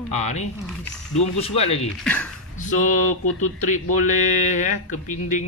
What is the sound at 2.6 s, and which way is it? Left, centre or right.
A man's voice, left.